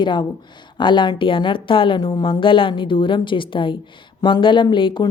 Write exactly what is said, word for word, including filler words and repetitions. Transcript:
రావు. అలాంటి అనర్థాలను మంగళాన్ని దూరం చేస్తాయి. మంగళం లేకుండా.